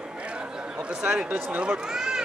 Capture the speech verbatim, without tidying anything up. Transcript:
ఒకసారి ఇటు వచ్చి నిలబడు.